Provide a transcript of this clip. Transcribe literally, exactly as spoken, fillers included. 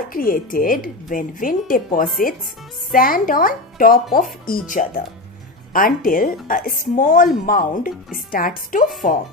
Created when wind deposits sand on top of each other until a small mound starts to form.